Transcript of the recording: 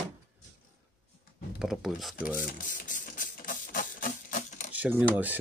Пропырскиваем. Чернила все.